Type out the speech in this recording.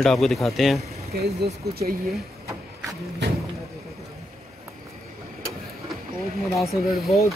आपको दिखाते हैं। कैश दोस्त को चाहिए, बहुत मुनासिब रेट, बहुत।